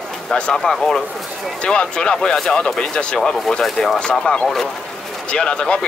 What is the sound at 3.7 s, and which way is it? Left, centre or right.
Speech, centre.